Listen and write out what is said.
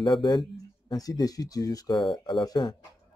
label, ainsi de suite jusqu'à la fin.